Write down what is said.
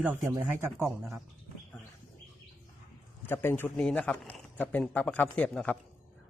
ที่เราเตรียมไว้ให้จากกล่องนะครับ จะเป็นชุดนี้นะครับ จะเป็นปลั๊กประคับเสียบนะครับ